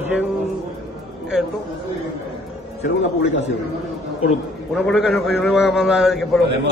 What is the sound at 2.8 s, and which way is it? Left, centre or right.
Speech, left.